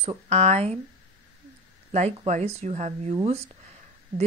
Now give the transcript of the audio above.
So I'm, likewise, you have used this.